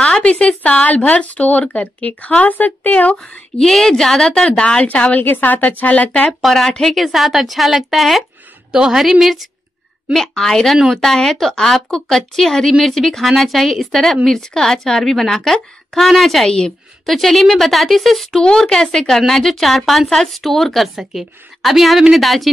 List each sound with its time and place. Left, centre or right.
0.2 s a sound: left
0.6 s speech: left
3.5 s speech: centre
4.3 s speech: centre
6.4 s speech: centre
8.7 s a woman's voice: centre
9.2 s speech: centre